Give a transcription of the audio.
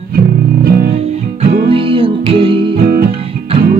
कोई अनकही।